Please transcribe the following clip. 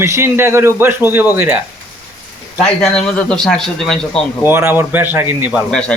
চিন্তা করি বসবো কি বকিরা। টাইটানের মধ্যে তো শাক সবজি মানুষ কম খাবো। ওর আবার বেচা কিনি ভালো। বেচা।